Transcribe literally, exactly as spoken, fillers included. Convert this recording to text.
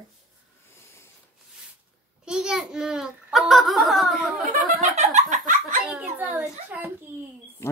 He got milk. Oh. He gets all the chunkies.